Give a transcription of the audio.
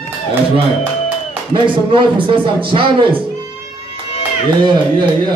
That's right. Make some noise for Cesar Chavez. Yeah.